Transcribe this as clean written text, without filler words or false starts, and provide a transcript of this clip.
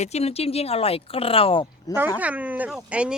จิ้มน้ำจิ้มยิ่งอร่อยกรอบนะคะ ต้องทำไอ้นี่